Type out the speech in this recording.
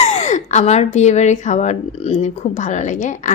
আমার বিয়েবাড়ির খাবার খুব ভালো লাগে।